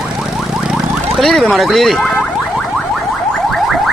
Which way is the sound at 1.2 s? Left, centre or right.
Centre.